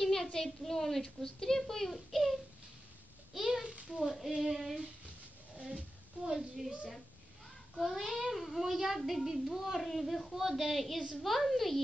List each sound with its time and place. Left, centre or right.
0.0 s a woman's voice: centre
3.3 s child singing: centre
4.1 s a child's voice: centre
5.6 s speech: right
6.2 s a woman's voice: centre
7.7 s a child's voice: centre